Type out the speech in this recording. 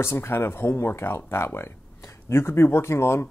Some kind of home workout that way. You could be working on